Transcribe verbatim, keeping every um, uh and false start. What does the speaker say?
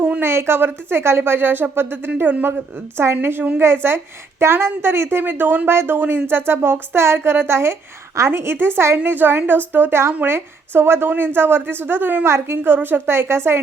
होऊ नये, एकावरतीच एक आली पाहिजे अशा पद्धतीने ठेवून मग साईडने शिवून घ्यायचा आहे. त्यानंतर इथे मी दोन बाय दोन इंचाचा बॉक्स तयार करत आहे आणि इथे साईडने जॉईंट असतो, त्यामुळे सव्वा दोन इंचावरती सुद्धा तुम्ही मार्किंग करू शकता एका साईड.